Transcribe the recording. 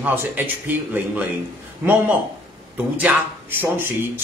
号是 HP00，momo 独家双11。